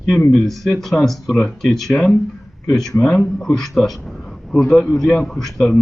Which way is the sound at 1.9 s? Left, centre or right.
Left.